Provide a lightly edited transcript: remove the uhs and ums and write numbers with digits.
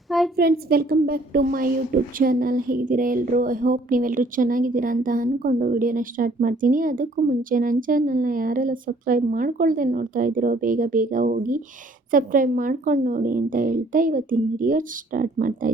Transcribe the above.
Hi friends, welcome back to my YouTube channel. ಹೇಗಿದ್ದೀರಾ ಎಲ್ಲರೂ? I hope ನೀವೆಲ್ಲರೂ ಚೆನ್ನಾಗಿದ್ದೀರಾ ಅಂತ ಅಂದ್ಕೊಂಡು ವಿಡಿಯೋನ ಸ್ಟಾರ್ಟ್ ಮಾಡ್ತೀನಿ. ಅದಕ್ಕೂ ಮುಂಚೆ ನನ್ನ ಚಾನಲ್ನ ಯಾರೆಲ್ಲ ಸಬ್ಸ್ಕ್ರೈಬ್ ಮಾಡ್ಕೊಳ್ದೆ ನೋಡ್ತಾ ಇದ್ದೀರೋ, ಬೇಗ ಬೇಗ ಹೋಗಿ ಸಬ್ಸ್ಕ್ರೈಬ್ ಮಾಡ್ಕೊಂಡು ನೋಡಿ ಅಂತ ಹೇಳ್ತಾ ಇವತ್ತಿನ ವಿಡಿಯೋ ಸ್ಟಾರ್ಟ್ ಮಾಡ್ತಾ.